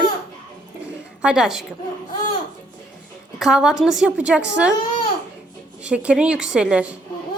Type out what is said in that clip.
Hadi aşkım. Kahvaltı nasıl yapacaksın? Şekerin yükselir.